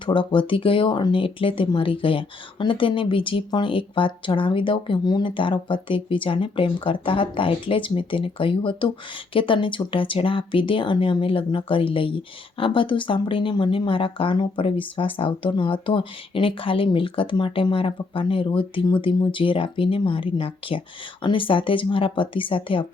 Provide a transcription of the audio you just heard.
થોડોક વધી ગયો અને એટલે તે મરી ગયા. અને તેને બીજી પણ એક વાત જણાવી દઉં કે હું ને તારો પતિ એકબીજાને પ્રેમ કરતા હતા, એટલે જ મેં તેને કહ્યું હતું કે તને છૂટાછેડા આપી દે અને અમે લગ્ન કરી લઈએ. આ બધું સાંભળીને મને મારા કાન ઉપર વિશ્વાસ આવતો ન હતો. એણે ખાલી મિલકત માટે મારા પપ્પાને રોજ ધીમું ધીમું ઝેર આપીને મારી નાખ્યા અને સાથે જ મારા પતિ સાથે.